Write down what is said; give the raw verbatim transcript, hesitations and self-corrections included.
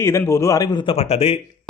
இதன்போது அறிவுறுத்தப்பட்டது.